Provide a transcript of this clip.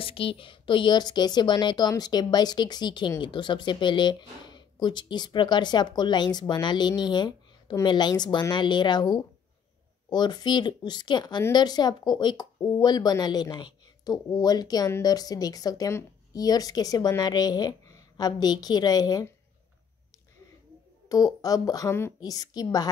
की। तो ईयर्स कैसे बनाए तो हम step by step सीखेंगे। तो सबसे पहले कुछ इस प्रकार से आपको लाइंस बना लेनी है। तो मैं लाइंस बना ले रहा हूँ और फिर उसके अंदर से आपको एक ओवल बना लेना है। तो ओवल के अंदर से देख सकते हैं हम ईयर्स कैसे बना रहे हैं, आप देख ही रहे हैं। तो अब हम इसकी बाहर।